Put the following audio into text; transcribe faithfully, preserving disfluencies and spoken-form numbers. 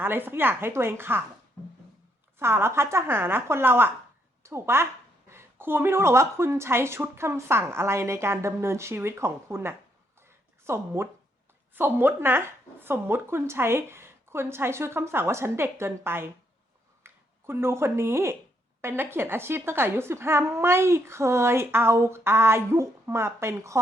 อะไรสักอย่างให้ตัวเองขาด สารพัดจะหานะคนเราอะถูกปะ ครูไม่รู้หรอกว่าคุณใช้ชุดคำสั่งอะไรในการดำเนินชีวิตของคุณอะ สมมุติ สมมุตินะ สมมุติคุณใช้คุณใช้ชุดคำสั่งว่าฉันเด็กเกินไป คุณดูคนนี้เป็นนักเขียนอาชีพตั้งแต่อายุ สิบห้า ไม่เคยเอาอายุมาเป็นข้อ